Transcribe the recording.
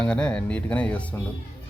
నీట్గానే చేస్తుండు.